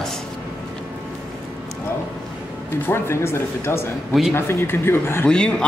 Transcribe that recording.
Well, the important thing is that if it doesn't, there's nothing you can do about it. Will you?